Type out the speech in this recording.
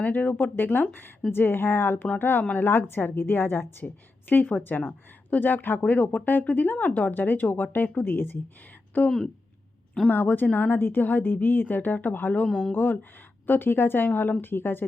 গ্রানাইটের উপর দেখলাম যে হ্যাঁ আলপনাটা মানে লাগছে আর কি, দেওয়া যাচ্ছে, স্লিপ হচ্ছে না। তো যাক, ঠাকুরের ওপরটা একটু দিলাম আর দরজার এই চৌকাঠটা একটু দিয়েছি। তো মা বলছে না না দিতে হয়, দিবি, তো এটা একটা ভালো মঙ্গল। তো ঠিক আছে, আমি ভাবলাম ঠিক আছে।